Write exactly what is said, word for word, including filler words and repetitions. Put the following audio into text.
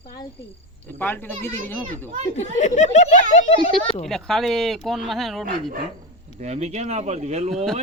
પાલટી તો કીધી, બીજું શું કીધું? એટલે ખાલી કોનમાં છે ને રોડવી દીધું. અમે ક્યાં ના પાડતી, વહેલું હોય.